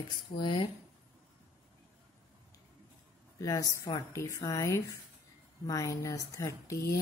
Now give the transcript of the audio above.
X square plus 45 minus 30.